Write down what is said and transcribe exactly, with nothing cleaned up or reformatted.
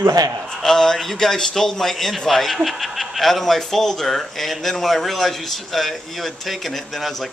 You have? Uh, you guys stole my invite out of my folder, and then when I realized you, uh, you had taken it, then I was like,